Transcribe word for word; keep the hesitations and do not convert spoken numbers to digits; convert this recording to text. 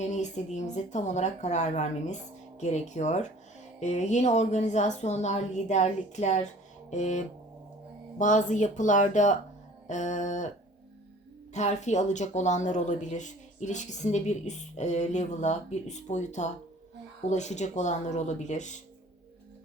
Ne istediğimize tam olarak karar vermemiz gerekiyor. Ee, yeni organizasyonlar, liderlikler, e, bazı yapılarda e, terfi alacak olanlar olabilir. İlişkisinde bir üst e, level'a, bir üst boyuta ulaşacak olanlar olabilir.